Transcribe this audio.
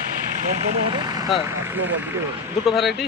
পমপমও হবে। হ্যাঁ, দুটো ভ্যারাইটি।